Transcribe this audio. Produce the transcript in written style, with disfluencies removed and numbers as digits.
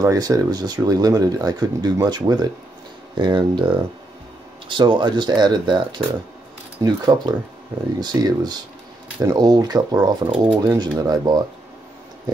Like I said, it was just really limited. I couldn't do much with it. And so I just added that new coupler. You can see it was an old coupler off an old engine that I bought.